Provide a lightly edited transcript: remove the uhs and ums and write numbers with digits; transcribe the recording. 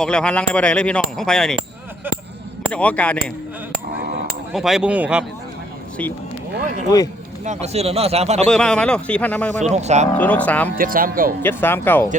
อกแล้วหันหลังให้บ่ได้เลยพี่น้องของไผอะไรนี่ มันจะออกอากาศนี่ของไผบุ้งครับสี่อุ้ย นั่งก็ซื้อแล้วเนาะ3,000 เอาเบอร์มาเอามาแล้ว4,000เอามา 063 063 739 739